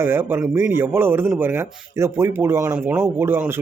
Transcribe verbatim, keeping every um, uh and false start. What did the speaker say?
பாருங்கள், மீன் எவ்வளோ வருதுன்னு பாருங்கள். இதை பொறி போடுவாங்க, நமக்கு உணவு போடுவாங்கன்னு சொல்லி.